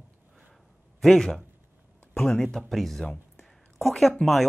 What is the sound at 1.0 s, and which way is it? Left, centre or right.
Speech, centre.